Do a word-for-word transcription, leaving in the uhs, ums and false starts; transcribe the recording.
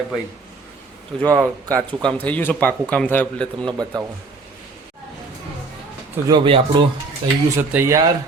ભાઈ. તો જો આ કાચું કામ થઈ ગયું છે, પાકું કામ થાય એટલે તમને બતાવું. તો જો ભાઈ, આપણું થઈ ગયું છે તૈયાર.